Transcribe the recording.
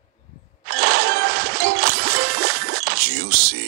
Juicy.